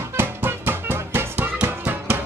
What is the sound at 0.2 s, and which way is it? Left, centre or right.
Music, right.